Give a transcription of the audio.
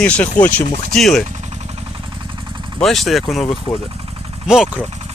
Хочемо, хотіли. Бачите, як воно виходить? Мокро.